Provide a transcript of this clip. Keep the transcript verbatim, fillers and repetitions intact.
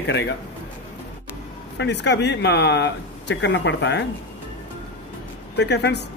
करेगा। फ्रेंड इसका भी चेक करना पड़ता है। देखिए फ्रेंड्स।